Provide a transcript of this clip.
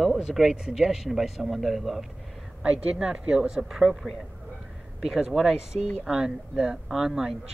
It was a great suggestion by someone that I loved, I did not feel it was appropriate because what I see on the online